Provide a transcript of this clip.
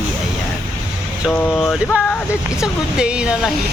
Ayan. So, di ba? It's a good day na nakita.